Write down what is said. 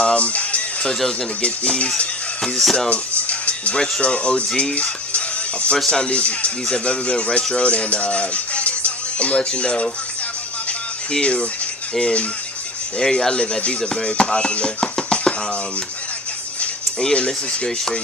Told you I was gonna get these. These are some retro OGs. First time these have ever been retroed, and I'm gonna let you know, here in the area I live at, these are very popular. And yeah, let's just go straight.